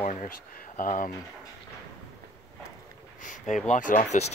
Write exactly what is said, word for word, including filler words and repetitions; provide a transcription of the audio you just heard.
Corners. Um, they blocked it off this.